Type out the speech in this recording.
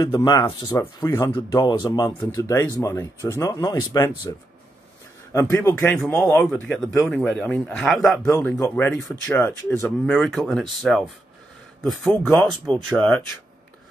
Did the maths, it's about $300 a month in today's money. So it's not expensive. And people came from all over to get the building ready. I mean, how that building got ready for church is a miracle in itself. The Full Gospel Church